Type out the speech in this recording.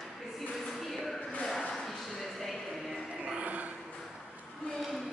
Because he was here. Yeah. He should have taken it and then.